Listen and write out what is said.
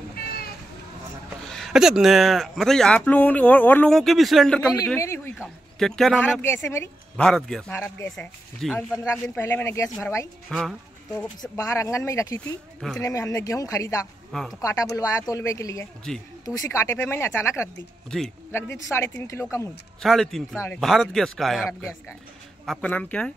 अच्छा, मतलब आप लोगों ने और लोगों के भी सिलेंडर कम निकले? मेरी हुई कम। क्या नाम है? भारत गैस है मेरी। भारत गैस। भारत गैस है जी। अभी 15 दिन पहले मैंने गैस भरवाई। हाँ। तो बाहर आंगन में ही रखी थी। हाँ। इतने में हमने गेहूं खरीदा। हाँ। तो कांटा बुलवाया तोलवे के लिए। जी। तो उसी कांटे पे मैंने अचानक रख दी। जी। रख दी तो 3.5 किलो कम हुई। 3.5 किलो। भारत गैस का है। भारत गैस का है। आपका नाम क्या है?